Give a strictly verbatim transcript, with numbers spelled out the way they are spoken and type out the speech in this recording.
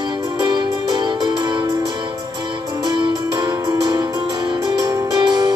(no speech)